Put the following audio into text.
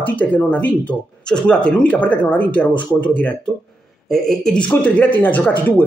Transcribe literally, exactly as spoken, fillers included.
Partite che non ha vinto, cioè scusate, l'unica partita che non ha vinto era uno scontro diretto, e, e, e di scontri diretti ne ha giocati due.